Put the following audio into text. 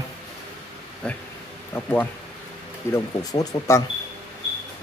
Đây, carbon ghi đông cổ phốt, phốt tăng.